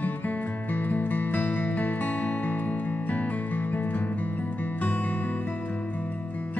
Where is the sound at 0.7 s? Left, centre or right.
Left.